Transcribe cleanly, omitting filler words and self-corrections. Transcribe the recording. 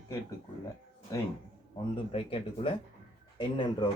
பிராக்கெட்டுக்குள்ள என், ஒன்று பிராக்கெட்டுக்குள்ள என் என்ற.